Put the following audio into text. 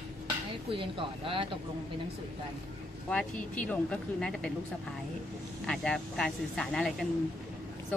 ให้คุยกันก่อนว่าตกลงเป็นหนังสือกัน ว่าที่ลงก็คือน่าจะเป็นลูกสะใภ้ อาจจะการสื่อสารอะไรกัน